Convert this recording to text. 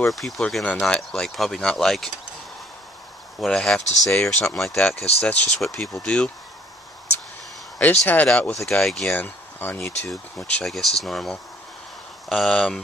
Where people are gonna not like, probably not like what I have to say or something like that, because that's just what people do. I just had it out with a guy again on YouTube, which I guess is normal.